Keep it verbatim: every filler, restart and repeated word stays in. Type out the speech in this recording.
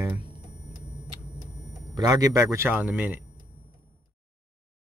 But I'll get back with y'all in a minute.